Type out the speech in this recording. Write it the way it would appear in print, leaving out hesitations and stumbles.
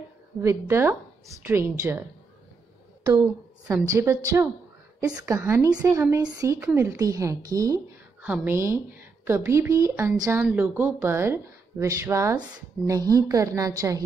With the stranger. तो समझे बच्चों, इस कहानी से हमें सीख मिलती है कि हमें कभी भी अनजान लोगों पर विश्वास नहीं करना चाहिए।